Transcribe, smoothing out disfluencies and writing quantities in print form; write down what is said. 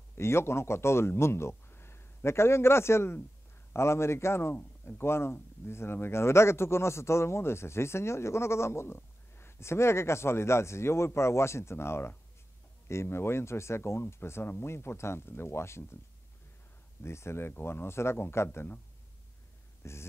Y yo conozco a todo el mundo. Le cayó en gracia al americano, el cubano, dice el americano: "¿Verdad que tú conoces a todo el mundo?". Dice: "Sí, señor, yo conozco a todo el mundo". Dice: "Mira qué casualidad". Dice: "Yo voy para Washington ahora y me voy a entrevistar con una persona muy importante de Washington". Dice el cubano: "No será con Carter, ¿no?". Dice: "Sí,